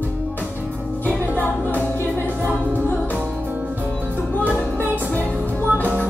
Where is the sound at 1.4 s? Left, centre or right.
Left.